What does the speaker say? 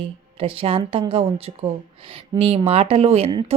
ప్రశాంతంగా ఉంచుకో. నీ మాటలు ఎంతో.